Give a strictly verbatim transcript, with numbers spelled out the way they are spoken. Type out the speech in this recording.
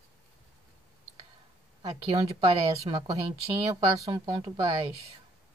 Aqui onde parece uma correntinha, eu faço um ponto baixo.